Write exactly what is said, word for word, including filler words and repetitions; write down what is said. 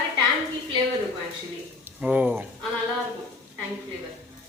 டேங்கி flavour இருக்கும் actually. ஓ. நல்லா இருக்கும் டேங்கி ஃப்ளேவர்.